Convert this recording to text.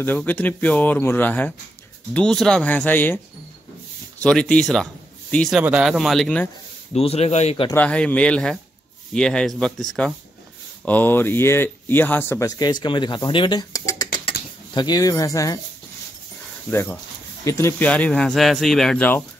देखो कितनी प्योर मुर्रा है। दूसरा भैंस है ये, सॉरी तीसरा बताया था मालिक ने, दूसरे का ये कटरा है, ये मेल है, ये है इस वक्त इसका। और ये हाथ से बच के इसका मैं दिखाता हूँ। हटे बेटे, थकी हुई भैंसा है, देखो कितनी प्यारी भैंस है, ऐसे ही बैठ जाओ।